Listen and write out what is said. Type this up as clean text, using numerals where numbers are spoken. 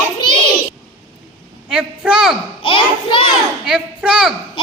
F frog. F frog.